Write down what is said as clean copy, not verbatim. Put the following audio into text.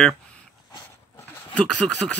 Thuk, thuk, thuk.